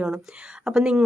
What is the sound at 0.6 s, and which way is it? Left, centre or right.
Speech, centre.